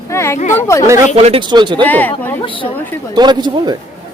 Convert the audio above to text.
হ্যাঁ, একদম। মানে এখানে পলিটিক্স চলছে, তাই তো? অবশ্যই। তোমরা কিছু বলবে?